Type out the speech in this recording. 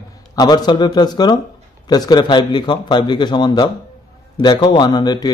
আবার সলভে প্রেস করো, প্রেস করে 5 লিখো, 5 লিখে সমান দাও। দেখো 100।